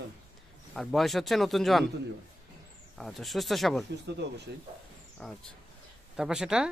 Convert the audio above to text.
আর বয়স হচ্ছে নতুন জোয়ান। নতুন জোয়ান। আচ্ছা, সুস্থ সবল? সুস্থ তো অবশ্যই। আচ্ছা, তারপর সেটা?